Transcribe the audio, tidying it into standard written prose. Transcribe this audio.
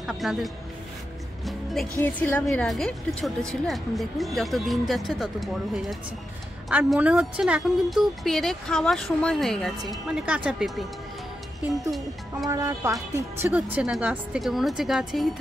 আপনাদের দেখিয়েছিলাম এর আগে, একটু ছোট ছিল, এখন দেখুন যত দিন যাচ্ছে তত বড় হয়ে যাচ্ছে। আর মনে হচ্ছে না এখন কিন্তু পেরে খাওয়ার সময় হয়ে গেছে, মানে কাঁচা পেঁপে, কিন্তু আমার আর পারতে ইচ্ছে করছে না গাছ থেকে, মনে হচ্ছে গাছেই।